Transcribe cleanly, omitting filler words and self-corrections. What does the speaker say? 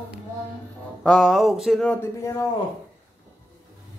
Oh, sini no TV-nya no.